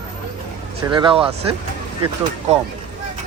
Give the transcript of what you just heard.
ছেলেরাও আছে কিন্তু কম।